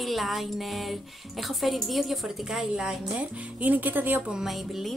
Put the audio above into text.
Eyeliner. Έχω φέρει δύο διαφορετικά eyeliner. Είναι και τα δύο από Maybelline.